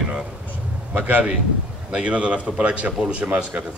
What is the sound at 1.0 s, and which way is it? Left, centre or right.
Speech, right.